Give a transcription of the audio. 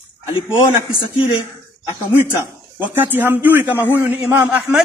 Alipoona kisa kile akamwita, wakati hamjui kama huyu ni Imam Ahmad.